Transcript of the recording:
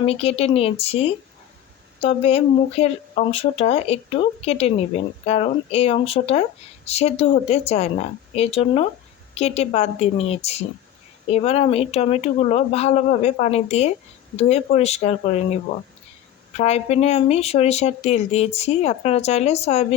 আমি কেটে নিয়েছি, তবে মুখের অংশটা একটু কেটে নেবেন, কারণ এই অংশটা সেদ্ধ হতে চায় না, এজন্য কেটে বাদ দিয়ে নিয়েছি। এবার আমি টমেটোগুলো ভালোভাবে পানি দিয়ে ধুয়ে পরিষ্কার করে নিব। ফ্রাই প্যানে আমি সরিষার তেল দিয়েছি, আপনারা চাইলে সয়াবিন।